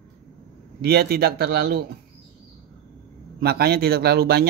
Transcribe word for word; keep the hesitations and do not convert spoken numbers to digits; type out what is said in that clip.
Dia tidak terlalu, makanya tidak terlalu banyak.